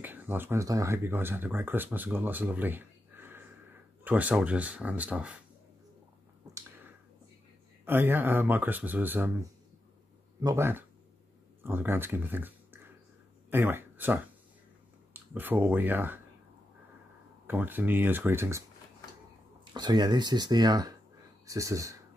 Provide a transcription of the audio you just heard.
Last Wednesday. I hope you guys had a great Christmas and got lots of lovely toy soldiers and stuff. My Christmas was not bad on the grand scheme of things. Anyway, so before we go on to the New Year's greetings. So yeah, this is the Sisters.